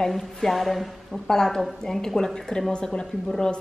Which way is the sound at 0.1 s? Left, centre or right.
Centre.